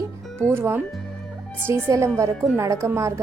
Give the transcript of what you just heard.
పూర్వం శ్రీశైలం వరకు నడక మార్గం.